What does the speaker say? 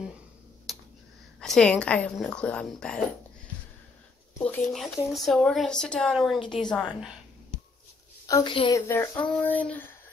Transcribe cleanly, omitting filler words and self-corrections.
I think. I have no clue. I'm bad at looking at things. So we're going to sit down and we're going to get these on. Okay, they're on.